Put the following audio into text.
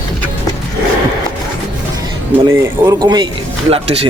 মানে ওরকমই লাগতেছে।